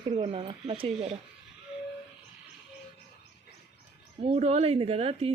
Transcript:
ఇక్కడ కొన్నానా నా చెయ్యి కదా. 3 రోజులు అయింది కదా.